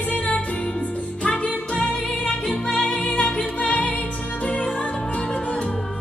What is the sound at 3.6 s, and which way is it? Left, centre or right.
Music, left.